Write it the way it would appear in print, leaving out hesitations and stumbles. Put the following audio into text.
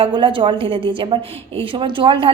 গোলা জল ঢেলে দিয়েছে। এবার এই সময় জল ঢাল।